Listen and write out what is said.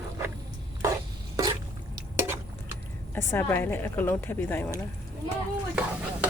အစာပရိုင်လည်းအကလုံးထည့်ပြီးသွားပြီပေါ့နော်။